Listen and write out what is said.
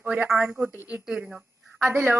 ഒരു ആൺകുട്ടി ഇട്ടിരുന്നു. അത്.